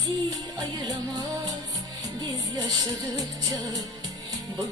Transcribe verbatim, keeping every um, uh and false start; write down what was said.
Ayıramaz biz yaşadıkça.